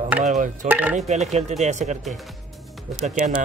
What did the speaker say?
हमारे छोटे नहीं पहले खेलते थे ऐसे करके, उसका क्या नाम?